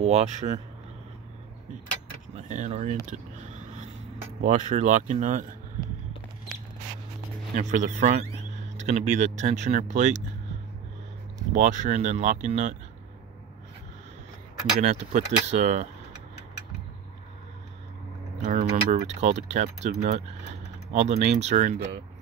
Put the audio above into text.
Washer. There's my hand oriented. Washer, locking nut. And for the front, it's going to be the tensioner plate, washer, and then locking nut. I'm gonna have to put this, I don't remember if it's called a captive nut. All the names are in the